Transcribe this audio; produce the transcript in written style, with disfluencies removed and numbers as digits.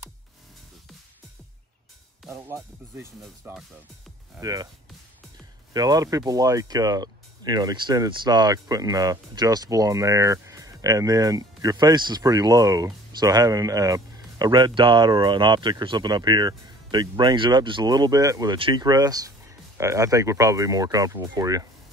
I don't like the position of the stock though. Yeah. Yeah, a lot of people like, you know, an extended stock, putting adjustable on there, and then your face is pretty low. So having a red dot or an optic or something up here that brings it up just a little bit with a cheek rest, I think would probably be more comfortable for you.